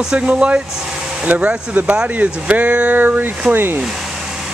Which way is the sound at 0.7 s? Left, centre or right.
Centre.